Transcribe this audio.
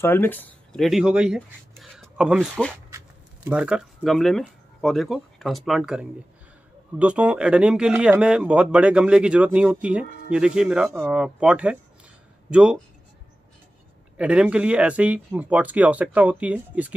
Soil mix ready हो गई है। अब हम इसको भरकर गमले में पौधे को ट्रांसप्लांट करेंगे। दोस्तों एडेनियम के लिए हमें बहुत बड़े गमले की ज़रूरत नहीं होती है। ये देखिए मेरा पॉट है, जो एडेनियम के लिए ऐसे ही पॉट्स की आवश्यकता होती है। इसकी